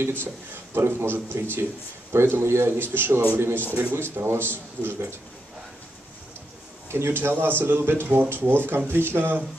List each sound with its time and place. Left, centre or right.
0.0 s speech: right
6.9 s speech: right